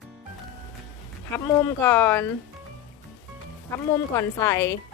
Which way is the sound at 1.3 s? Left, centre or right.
Centre.